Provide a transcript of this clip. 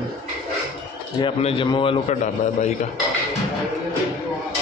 ये अपने जम्मू वालों का ढाबा है भाई का।